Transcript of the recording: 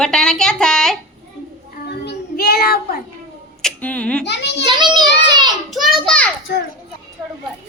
વટાણા ક્યાં થાય? વેલા ઉપર. હમ. જમીન નીચે, છોડ ઉપર. છોડ ઉપર.